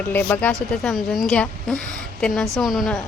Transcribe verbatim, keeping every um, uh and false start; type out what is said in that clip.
बघा, असं ते समजून घ्या. त्यांना सोनून.